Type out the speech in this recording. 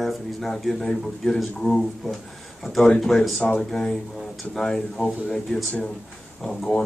And he's not getting able to get his groove. But I thought he played a solid game tonight, and hopefully that gets him going.